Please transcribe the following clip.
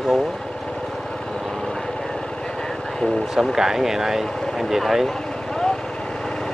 Uống. Khu xóm Cải ngày nay anh chị thấy.